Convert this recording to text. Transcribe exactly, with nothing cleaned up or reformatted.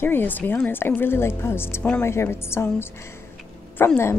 Curious, to be honest. I really like Pose. It's one of my favorite songs from them.